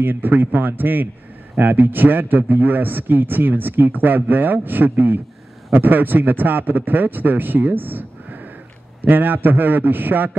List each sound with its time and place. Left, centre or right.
0.0 s a man's voice: right